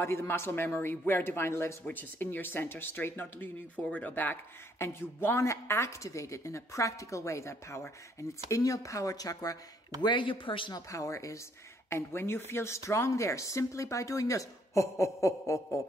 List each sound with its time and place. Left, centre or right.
0.0 s speech: left
1.9 s a woman's voice: left
10.7 s a woman's voice: left
11.9 s a woman's voice: left